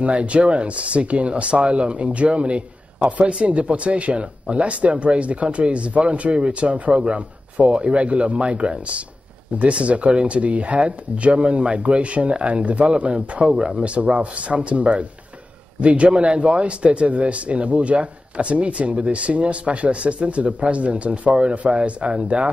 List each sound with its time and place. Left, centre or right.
0.0 s speech: right